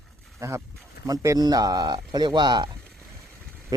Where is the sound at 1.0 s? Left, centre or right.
Right.